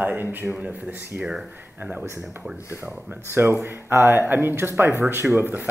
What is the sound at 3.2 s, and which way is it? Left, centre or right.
Speech, right.